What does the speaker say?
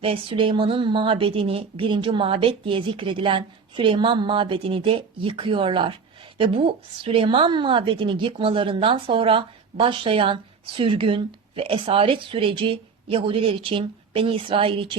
Ve Süleyman'ın mabedini, birinci mabet diye zikredilen Süleyman mabedini de yıkıyorlar. Ve bu Süleyman mabedini yıkmalarından sonra başlayan sürgün ve esaret süreci Yahudiler için, Beni İsrail için.